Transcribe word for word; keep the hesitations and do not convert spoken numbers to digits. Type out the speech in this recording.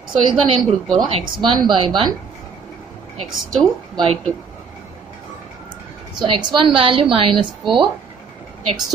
So இதுதான் name கொடுக்க போகிறோம் x one y one x two y two. So x one value minus four, x.